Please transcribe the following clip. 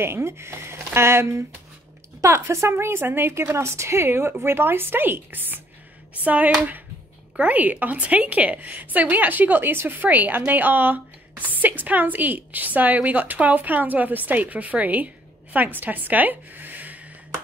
But for some reason they've given us two ribeye steaks. So great, I'll take it. So we actually got these for free and they are £6 each. So we got £12 worth of steak for free. Thanks, Tesco.